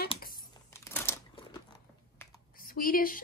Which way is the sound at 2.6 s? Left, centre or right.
Left.